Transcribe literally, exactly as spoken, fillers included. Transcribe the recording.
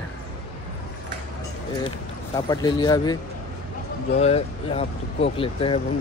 ये सापट ले लिया अभी जो है यहाँ पर कोक लेते हैं अब हम।